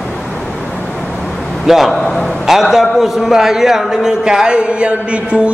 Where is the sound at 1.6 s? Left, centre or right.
Centre.